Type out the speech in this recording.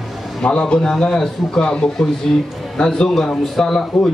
Malabo na ngai ya suka, mokonzi, nazonga na mosala oyo.